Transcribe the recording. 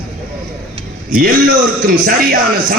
எல்லோருக்கும் சரியான.